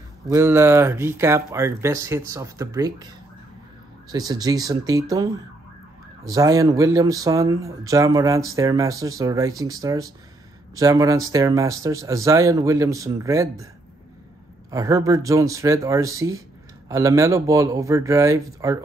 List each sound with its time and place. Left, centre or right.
0.3 s speech: centre
4.1 s speech: centre
6.2 s speech: centre
14.7 s speech: centre